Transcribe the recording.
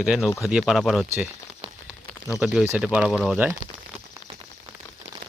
নৌকা দিয়ে পারাপার হচ্ছে, নৌকা দিয়ে ওই সাইডে পারাপার হওয়া যায়।